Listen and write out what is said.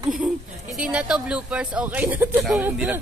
Hindi na to bloopers, okay na to. Hindi na.